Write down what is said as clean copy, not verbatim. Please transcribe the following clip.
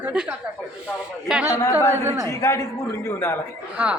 काय? बाजरीची गाडीच भरून घेऊन आला. हा.